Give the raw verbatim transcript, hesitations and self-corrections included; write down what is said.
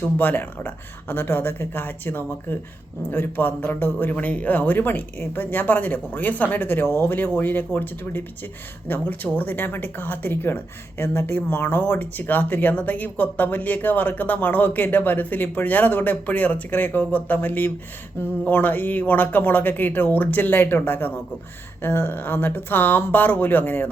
ചുമ്പാലാണ് അവിടെ. എന്നിട്ട് അതൊക്കെ കാച്ചി നമുക്ക് ഒരു പന്ത്രണ്ട് ഒരു മണി, ഒരു മണി ഇപ്പം ഞാൻ പറഞ്ഞില്ലേ കുറേ സമയം എടുക്കും. രാവിലെ കോഴീനെയൊക്കെ ഓടിച്ചിട്ട് പിടിപ്പിച്ച് നമ്മൾ ചോറ് തിന്നാൻ വേണ്ടി കാത്തിരിക്കുകയാണ്. എന്നിട്ട് ഈ മണം അടിച്ച് കാത്തിരിക്കുക. അന്നത്തെ ഈ കൊത്തമല്ലിയൊക്കെ വറുക്കുന്ന മണമൊക്കെ എന്റെ മനസ്സിൽ ഇപ്പോഴും, ഞാനതുകൊണ്ട് എപ്പോഴും ഇറച്ചിക്കറിയൊക്കെ കൊത്തമല്ലിയും ഉണ ഈ ഉണക്കമുളകൊക്കെ ഇട്ട് ഒറിജിനലായിട്ട് ഉണ്ടാക്കാൻ നോക്കും. എന്നിട്ട് സാമ്പാർ പോലും അങ്ങനെയായിരുന്നു.